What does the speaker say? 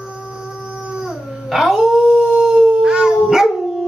Ow!